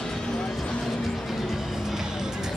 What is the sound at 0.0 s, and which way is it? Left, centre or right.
Vehicle, centre.